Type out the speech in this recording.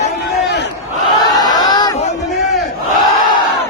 વંદે.